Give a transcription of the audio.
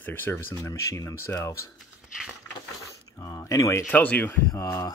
They're servicing their machine themselves. Anyway, it tells you.